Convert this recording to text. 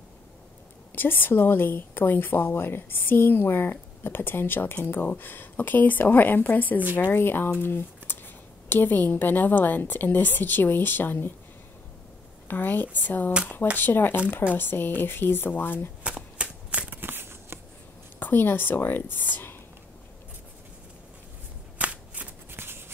Just slowly going forward, seeing where the potential can go. Okay, so our Empress is very giving, benevolent in this situation. All right, so what should our Emperor say if he's the one? Queen of Swords.